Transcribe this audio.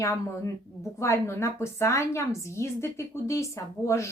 Буквально написанням, з'їздити кудись або ж.